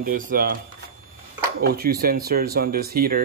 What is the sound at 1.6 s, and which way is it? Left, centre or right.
Speech, right.